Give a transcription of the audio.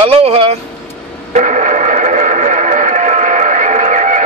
Aloha.